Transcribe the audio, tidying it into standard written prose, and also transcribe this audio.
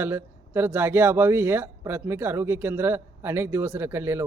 झालं तर जागेअभावी हे प्राथमिक आरोग्य केंद्र अनेक दिवस रखडलेलं.